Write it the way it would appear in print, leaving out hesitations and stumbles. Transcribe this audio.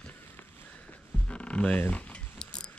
Man.